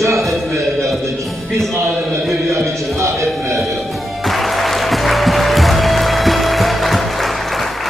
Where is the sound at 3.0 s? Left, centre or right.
Right.